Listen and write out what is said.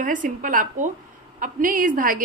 है सिंपल आपको अपने इस धागे।